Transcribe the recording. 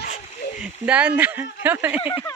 Dahan-dahan kami.